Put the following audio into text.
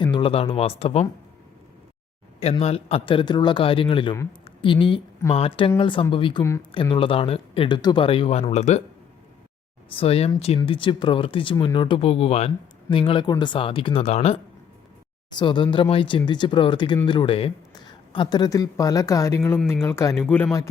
എന്നുള്ളതാണ് വാസ്തവം. എന്നാൽ അത്തരത്തിലുള്ള കാര്യങ്ങളിലും ഇനി മാറ്റങ്ങൾ സംഭവിക്കും എന്നുള്ളതാണ് എടുത്തു പറയുവാനുള്ളത്. സ്വയം ചിന്തിച്ച് പ്രവർത്തിച്ച് മുന്നോട്ട് പോകുവാൻ നിങ്ങളെക്കൊണ്ട് സാധിക്കുന്നതാണ്. സ്വതന്ത്രമായി ചിന്തിച്ച് പ്രവർത്തിക്കുന്നതിലൂടെ അത്തരത്തിൽ പല കാര്യങ്ങളും നിങ്ങൾക്ക് അനുകൂലമാക്കി.